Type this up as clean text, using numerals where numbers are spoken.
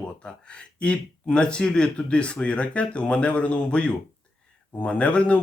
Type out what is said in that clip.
І націлює туди свої ракети в маневреному бою. В маневреному